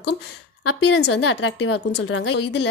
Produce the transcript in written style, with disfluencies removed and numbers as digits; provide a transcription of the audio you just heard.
இருக்கும். அப்பியரன்ஸ் வந்து அட்ராக்டிவாக இருக்கும்னு சொல்கிறாங்க. இதில்.